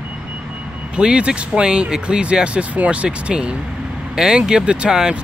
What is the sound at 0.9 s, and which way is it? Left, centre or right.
Speech, centre.